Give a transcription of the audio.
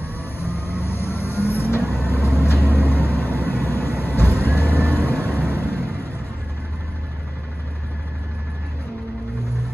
(no speech)